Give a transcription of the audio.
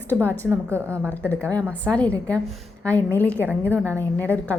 Next batch നമുക്ക് വറുത്തെടുക്കാം. ആ മസാലയിലേക്ക് ആ എണ്ണയിലേക്ക് ഇറങ്ങിയതുകൊണ്ടാണ് എണ്ണയുടെ ഒരു കളർ.